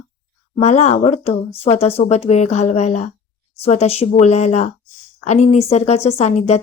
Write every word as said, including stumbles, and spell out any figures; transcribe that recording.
मला आवडतं स्वतःसोबत वेळ घालवायला, स्वतःशी बोलायला आणि निसर्गाच्या सानिध्यात.